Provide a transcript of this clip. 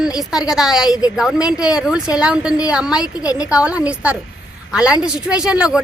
ఇస్తారు కదా. ఇది గవర్నమెంట్ రూల్స్ ఎలా ఉంటుంది, అమ్మాయికి ఎన్ని కావాలో అన్ని ఇస్తారు. అలాంటి సిచ్యువేషన్లో కూడా.